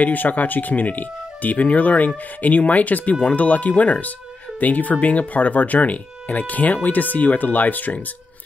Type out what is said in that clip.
Shakuhachi community, deepen your learning, and you might just be one of the lucky winners. Thank you for being a part of our journey, and I can't wait to see you at the live streams.